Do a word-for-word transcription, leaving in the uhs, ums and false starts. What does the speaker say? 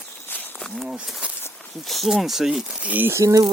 Ось. Тут сонце, і їх і не.